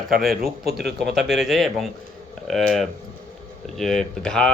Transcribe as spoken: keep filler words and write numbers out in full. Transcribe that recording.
কারণে রোগ প্রতিরোধ ক্ষমতা বেড়ে যায় এবং যে ঘা।